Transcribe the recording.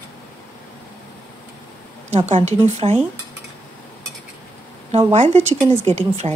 Now continue frying. Now while the chicken is getting fried,